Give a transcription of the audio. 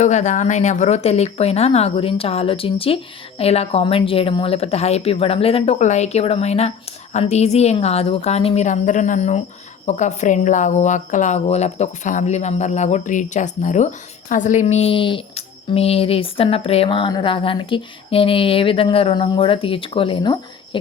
కదా, నేను ఎవరో తెలియకపోయినా నా గురించి ఆలోచించి ఇలా కామెంట్ చేయడము, లేకపోతే హైప్ ఇవ్వడం, లేదంటే ఒక లైక్ ఇవ్వడం అయినా అంత ఈజీ ఏం కాదు. కానీ మీరందరూ నన్ను ఒక ఫ్రెండ్ లాగో, అక్కలాగో, లేకపోతే ఒక ఫ్యామిలీ మెంబర్ లాగో ట్రీట్ చేస్తున్నారు. అసలు మీరు ఇస్తున్న ప్రేమ అనురాగానికి నేను ఏ విధంగా రుణం కూడా తీర్చుకోలేను.